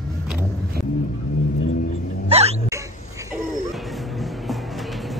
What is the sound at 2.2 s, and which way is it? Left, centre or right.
Hiccup, right.